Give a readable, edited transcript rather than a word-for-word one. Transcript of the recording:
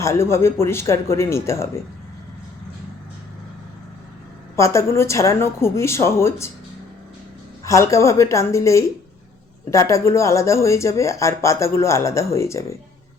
ভালোভাবে পরিষ্কার করে নিতে হবে। পাতাগুলো ছাড়ানো খুবই সহজ, হালকাভাবে টান দিলেই ডাঁটাগুলো আলাদা হয়ে যাবে আর পাতাগুলো আলাদা হয়ে যাবে।